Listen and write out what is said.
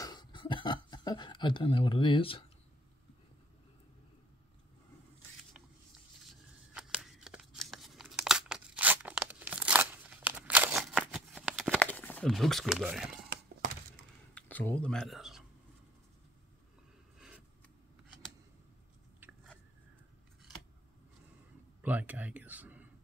I don't know what it is. It looks good though. It's all that matters. Blake Acres.